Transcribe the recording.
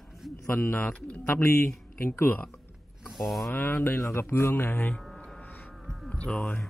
Phần táp ly cánh cửa có đây là gập gương này. Rồi.